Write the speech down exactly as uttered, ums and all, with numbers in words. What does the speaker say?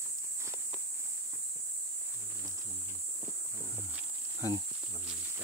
한.